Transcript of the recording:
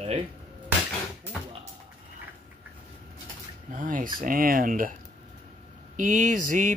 Nice and easy